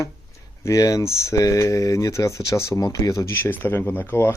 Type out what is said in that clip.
Więc nie tracę czasu, montuję to dzisiaj, stawiam go na kołach.